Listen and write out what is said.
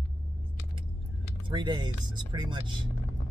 3 days is pretty much.